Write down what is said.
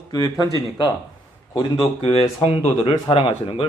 교회 편지니까 고린도 교회 성도들을 사랑하시는 걸.